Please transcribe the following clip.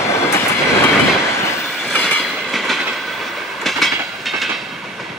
(no speech)